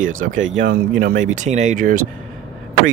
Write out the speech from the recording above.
Okay, young, you know, maybe teenagers,